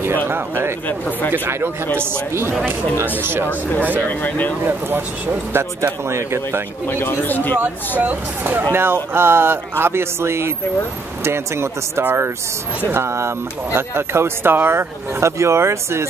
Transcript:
Oh, hey. Because I don't have to speak on the show. So. That's definitely a good thing. My daughter's Now, obviously, Dancing with the Stars, a co-star of yours is